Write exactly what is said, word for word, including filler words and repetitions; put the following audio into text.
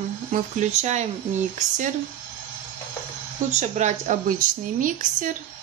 Мы включаем миксер. Лучше брать обычный миксер.